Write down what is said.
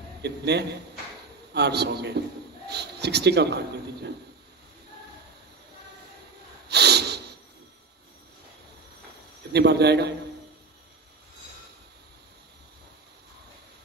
कितने आवर्स होंगे? 60 का भाग दे दीजिए, कितनी बार जाएगा?